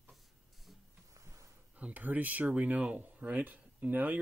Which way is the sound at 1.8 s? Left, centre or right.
Right.